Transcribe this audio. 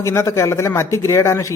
ഇന്നത്തെ കേരളത്തിലെ മറ്റ് ഗ്രേഡ് ആൻഡ്